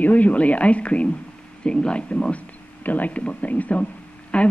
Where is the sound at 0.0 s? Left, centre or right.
Left.